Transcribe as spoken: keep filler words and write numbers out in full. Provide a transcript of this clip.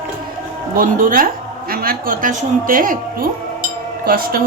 বন্ধুরা, আমার কথা শুনতে একটু কষ্ট।